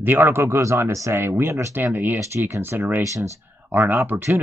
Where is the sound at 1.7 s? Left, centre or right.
Right.